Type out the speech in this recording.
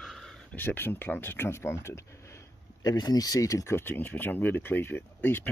Except some plants are transplanted. Everything is seeds and cuttings, which I'm really pleased with. These